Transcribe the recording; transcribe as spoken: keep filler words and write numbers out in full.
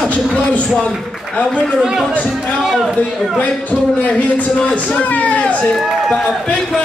Such a close one. Our winner and boxing out of the red corner here tonight, Sophie gets it, but a big round.